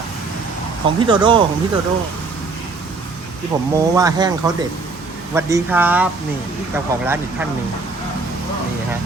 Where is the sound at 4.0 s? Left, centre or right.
Centre.